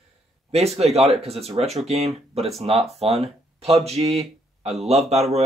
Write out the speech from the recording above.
Basically, I got it because it's a retro game, but it's not fun. PUBG, I love Battle Royale.